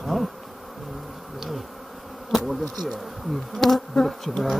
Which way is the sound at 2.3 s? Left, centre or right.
Centre.